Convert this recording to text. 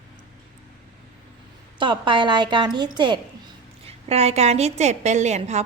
ต่อไปรายการที่ 7 รายการที่ 7 เป็นเหรียญพระ